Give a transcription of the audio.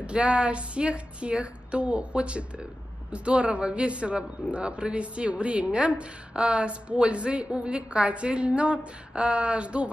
Для всех тех, кто хочет здорово, весело провести время, с пользой, увлекательно, жду.